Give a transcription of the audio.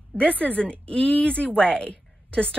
This is an easy way to start.